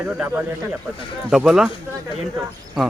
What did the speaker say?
88 74. Double? 8. ಹಾಂ.